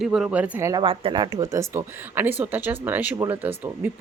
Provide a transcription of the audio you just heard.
बरोबर झालेला वाद त्याला आठवत असतो आणि स्वतःच्याच मनाशी बोलत असतो. मी.